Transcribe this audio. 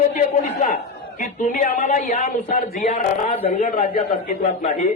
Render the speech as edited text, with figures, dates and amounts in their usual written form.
होती 19ला की तुम्ही आम्हाला यानुसार GR हा धनगर राज्यात अस्तित्वात नाही.